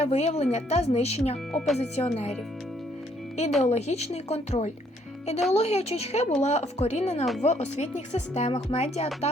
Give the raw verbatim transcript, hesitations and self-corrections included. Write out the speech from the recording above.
Виявлення та знищення опозиціонерів. Ідеологічний контроль. Ідеологія Чучхе була вкорінена в освітніх системах, медіа та